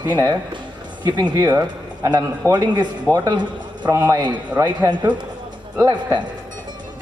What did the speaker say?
Thin air, keeping here, and I'm holding this bottle from my right hand to left hand.